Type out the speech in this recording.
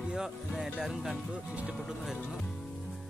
Video എല്ലാവരും കണ്ടു ഇഷ്ടപ്പെട്ടു എന്ന് കരുതുന്നു.